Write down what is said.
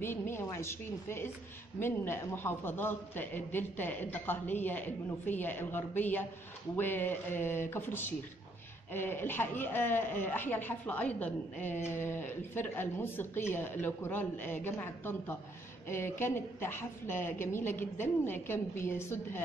بين 120 فائز من محافظات الدلتا، الدقهلية، المنوفية، الغربية وكفر الشيخ. الحقيقة أحيا الحفلة أيضا الفرقة الموسيقية لكورال جامعة طنطا. كانت حفلة جميلة جدا، كان بيسودها.